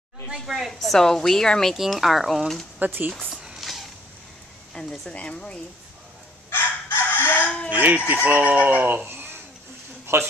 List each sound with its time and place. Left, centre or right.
0.3 s a woman's voice: centre
1.8 s speech: centre
2.8 s speech: right
3.3 s a sound: centre
4.8 s speech: centre
6.5 s crowing: left
7.3 s chicken: left
7.7 s speech: right
10.1 s a man's voice: right